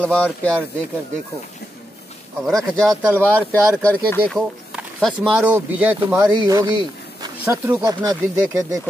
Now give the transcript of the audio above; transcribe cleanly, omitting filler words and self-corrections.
तलवार प्यार देकर देखो, अब रख जा तलवार प्यार करके देखो, सच मारो विजय तुम्हारी ही होगी, शत्रु को अपना दिल देके देखो।